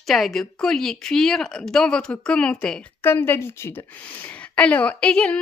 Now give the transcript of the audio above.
Collier cuir dans votre commentaire, comme d'habitude. Alors, également,